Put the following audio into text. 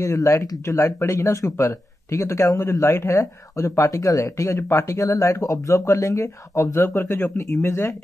जो लाइट पड़ेगी ना उसके ऊपर, ठीक है, तो क्या होगा, जो लाइट है और जो पार्टिकल है, ठीक है, जो पार्टिकल है लाइट को ऑब्जर्व कर लेंगे, ऑब्जर्व करके जो अपनी इमेज है।